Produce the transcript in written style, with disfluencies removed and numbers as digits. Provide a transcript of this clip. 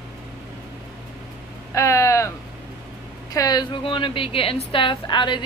Because we're going to be getting stuff out of